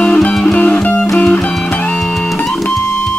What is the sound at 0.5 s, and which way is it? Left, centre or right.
Music, left.